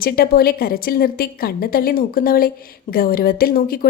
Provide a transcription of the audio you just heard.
ചിട്ട പോലെ കരച്ചിൽ നിർത്തി കണ്ണ് തള്ളി നോക്കുന്നവളെ ഗൗരവത്തിൽ നോക്കിക്കൊണ്ട്.